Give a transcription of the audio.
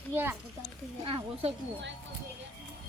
હા, હો શકું.